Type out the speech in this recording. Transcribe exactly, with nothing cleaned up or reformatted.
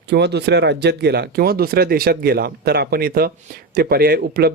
किंवा दुसऱ्या राज्यात गेला किंवा दुसऱ्या देशात गेला तर आपण इथं ते पर्याय उपलब्ध.